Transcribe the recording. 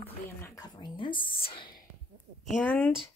Hopefully I'm not covering this. And